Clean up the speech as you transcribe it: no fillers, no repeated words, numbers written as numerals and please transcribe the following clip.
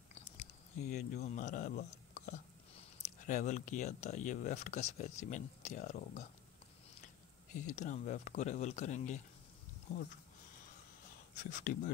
ये जो हमारा वार्प का रेवल किया था, ये वेफ्ट का स्पेसिमेन तैयार होगा। इसी तरह हम वेफ्ट को रेवल करेंगे और 50 बाई।